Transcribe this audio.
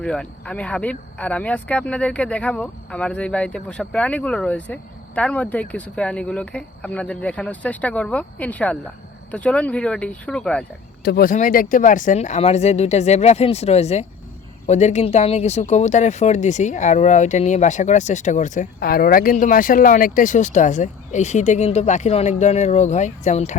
Everyone, আমি হাবিব, আর আমি আজকে আপনাদেরকে দেখাবো আমার যে বাড়িতে পোষা প্রাণীগুলো রয়েছে তার মধ্যে কিছু প্রাণীগুলোকে আপনাদের দেখানোর চেষ্টা করব ইনশাআল্লাহ। তো চলুন ভিডিওটি শুরু করা যাক। তো প্রথমেই দেখতে পারছেন আমার যে দুইটা জেব্রা ফিন্স রয়েছে, ওদের কিন্তু আমি কিছু কবুতরের ফোর দিছি, আর ওরা ওইটা নিয়ে বাসা করার চেষ্টা করছে। আর ওরা কিন্তু মাশাআল্লাহ অনেকটাই সুস্থ আছে। এই শীতে কিন্তু পাখির অনেক ধরনের রোগ হয়, যেমন।